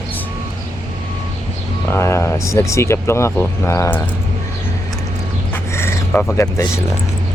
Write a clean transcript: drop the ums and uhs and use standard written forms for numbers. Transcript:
Sinagsikap lang ako na papaganda sila.